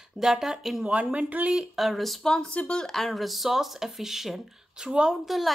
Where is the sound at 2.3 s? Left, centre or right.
Centre.